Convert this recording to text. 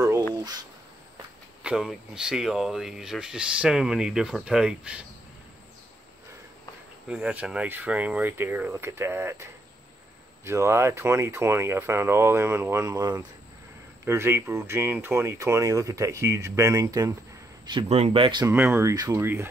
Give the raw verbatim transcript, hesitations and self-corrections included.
Rolls. Come, you can see all these. There's just so many different types. Look, that's a nice frame right there. Look at that. July twenty twenty. I found all them in one month. There's April, June twenty twenty. Look at that huge Bennington. Should bring back some memories for you.